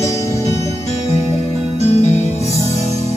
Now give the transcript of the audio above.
(no speech)